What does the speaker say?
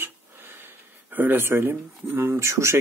Öyle söyleyeyim. Şu şekilde.